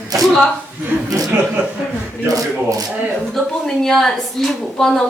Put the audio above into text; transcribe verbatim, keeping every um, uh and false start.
Чула. Дякуємо вам. Е, В доповнення слів пана.